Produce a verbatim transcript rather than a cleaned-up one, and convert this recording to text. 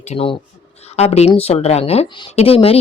வைக்கணும் அப்படின்னு சொல்கிறாங்க. இதே மாதிரி.